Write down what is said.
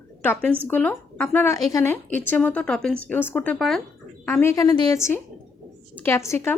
টপিংসগুলো। আপনারা এখানে ইচ্ছে মতো টপিংস ইউজ করতে পারেন। আমি এখানে দিয়েছি ক্যাপসিকাম।